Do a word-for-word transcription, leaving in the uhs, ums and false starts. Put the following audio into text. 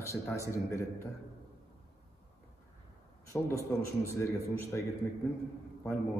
Жакшы таасирин берет да. Ошол, достор, ушуну силерге сунуштай кетмекмин. Пальмовый.